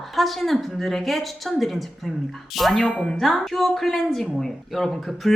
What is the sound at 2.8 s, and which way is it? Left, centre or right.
Speech, centre.